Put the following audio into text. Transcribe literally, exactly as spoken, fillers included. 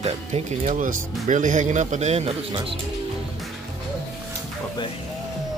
That pink and yellow is barely hanging up at the end. That looks nice. What bay?